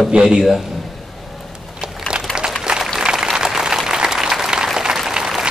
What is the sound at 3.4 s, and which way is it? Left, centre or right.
Applause, centre.